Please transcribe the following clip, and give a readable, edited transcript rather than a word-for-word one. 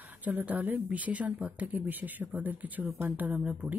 চলো তাহলে বিশেষণ পদ থেকে বিশেষ্য পদের কিছু রূপান্তর আমরা পড়ি।